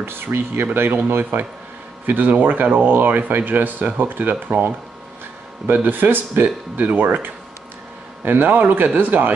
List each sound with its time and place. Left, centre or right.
0.0 s speech: right